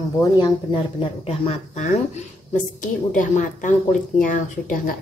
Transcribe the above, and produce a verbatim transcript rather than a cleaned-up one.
Ambon yang benar-benar udah matang. Meski udah matang kulitnya sudah nggak.